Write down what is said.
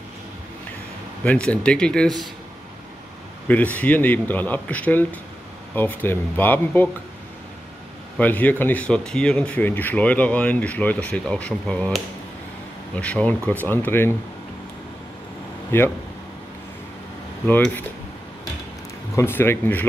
Wenn es entdeckelt ist, wird es hier nebendran abgestellt, auf dem Wabenbock, weil hier kann ich sortieren für in die Schleuder rein. Die Schleuder steht auch schon parat. Mal schauen, kurz andrehen. Ja, läuft. Kommt direkt in die Schleuder.